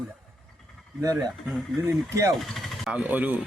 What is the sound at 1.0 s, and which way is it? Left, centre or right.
Speech, right.